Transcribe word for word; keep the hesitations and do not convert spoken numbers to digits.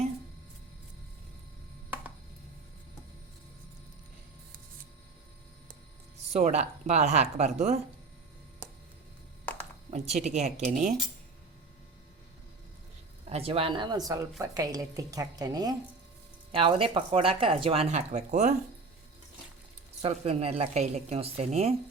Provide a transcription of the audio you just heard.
Soda ಭಾಳ ಹಾಕಬಾರ್ದು, ಒಂದು ಚಿಟಿಕೆ ಹಾಕೇನಿ. ಅಜವಾನ ಒಂದು ಸ್ವಲ್ಪ ಕೈಲಿ ತಿಕ್ಕಿ ಹಾಕ್ತೇನೆ. ಯಾವುದೇ ಪಕೋಡಕ್ಕೆ ಅಜವಾನ ಹಾಕಬೇಕು. ಸ್ವಲ್ಪ ಇವನ್ನೆಲ್ಲ ಕೈಲಿ ಕಿವುಸ್ತೇನೆ.